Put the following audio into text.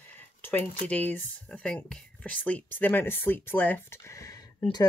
20 days, I think, for sleeps, the amount of sleeps left until.